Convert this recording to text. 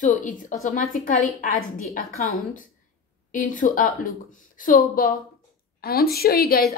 So it automatically add the account into Outlook. So, but I want to show you guys.